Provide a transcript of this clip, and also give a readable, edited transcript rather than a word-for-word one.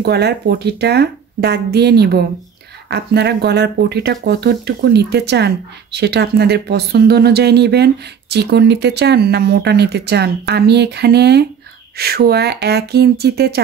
গলার পটিটা দাগ দিয়ে নিব। আপনারা গলার পটিটা কতটুকু নিতে চান সেটা আপনাদের পছন্দ অনুযায়ী নেবেন। চিকন নিতে চান না মোটা নিতে চান। আমি এখানে 1.25 ইঞ্চিতে।